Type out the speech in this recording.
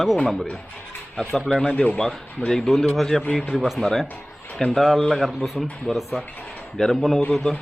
कोकणामध्ये. आजचा प्लॅन आहे देवबाग, म्हणजे एक 2 दिवसाची आपली ट्रिप असणार आहे. कंटाळा आलेला घरात बसून बराचसा, गरम पण होत होतं.